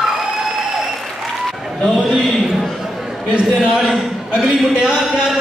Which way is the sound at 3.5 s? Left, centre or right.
Centre.